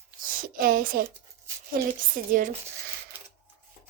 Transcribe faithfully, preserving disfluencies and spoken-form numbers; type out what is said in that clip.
E, şey Hello Kitty diyorum.